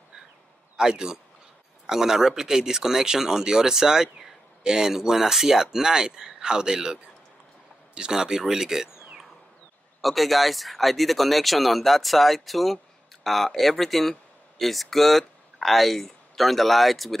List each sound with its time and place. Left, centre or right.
0.7 s speech: centre